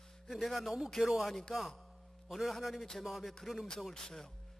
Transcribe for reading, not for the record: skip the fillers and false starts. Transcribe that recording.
내가 너무 괴로워하니까 어느 날 하나님이 제 마음에 그런 음성을 주셔요.